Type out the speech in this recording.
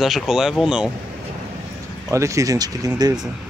Acham que eu levo ou não? Olha aqui, gente, que lindeza.